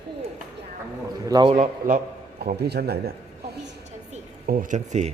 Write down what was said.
เราของพี่ชั้นไหนเนี่ย ของพี่ชั้น4ค่ะ โอ้ชั้น4